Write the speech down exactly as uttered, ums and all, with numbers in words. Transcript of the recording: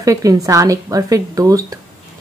Perfect इंसान, एक perfect दोस्त।